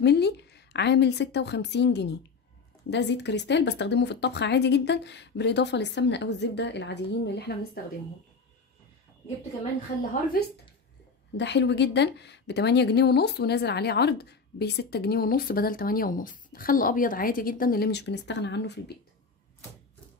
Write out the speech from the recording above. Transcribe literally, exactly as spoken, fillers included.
ملي عامل ستة وخمسين جنيه. ده زيت كريستال بستخدمه في الطبخ عادي جدا، بالإضافة للسمنه أو الزبدة العاديين اللي إحنا بنستخدمهم. جبت كمان خل هارفست، ده حلو جدا ب تمانية جنيه ونص، ونازل عليه عرض ب ستة جنيه ونص بدل تمانية ونص. خل أبيض عادي جدا اللي مش بنستغنى عنه في البيت.